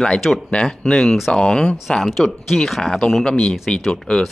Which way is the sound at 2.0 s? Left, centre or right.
Centre.